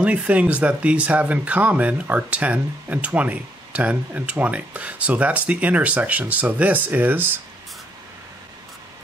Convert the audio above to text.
Only things that these have in common are 10 and 20, 10 and 20. So that's the intersection. So this is